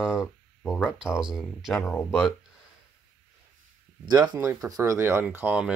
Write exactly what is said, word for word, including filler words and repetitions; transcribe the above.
well, reptiles in general, but definitely prefer the uncommon.